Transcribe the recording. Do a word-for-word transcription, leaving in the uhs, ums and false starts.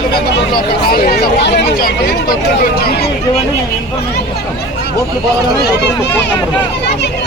ఇవ్వండి, మేము ఇన్ఫర్మేషన్ ఇస్తాం. బోట్లు పోవాలని ఫోన్ నెంబర్.